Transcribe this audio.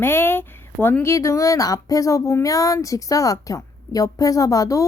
원기둥은 앞에서 보면 직사각형, 옆에서 봐도